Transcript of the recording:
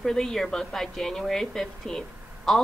For the yearbook by January 15th. All